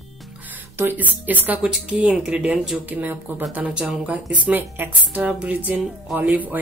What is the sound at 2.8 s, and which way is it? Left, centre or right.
Speech, right.